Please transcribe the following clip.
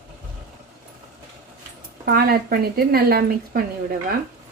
பால் add பண்ணிவிட்டு நல்லா mix பண்ணி விடுவேன்.